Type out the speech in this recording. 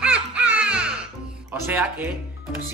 O sea que si